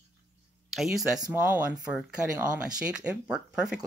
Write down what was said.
I used that small one for cutting all my shapes. It worked perfectly.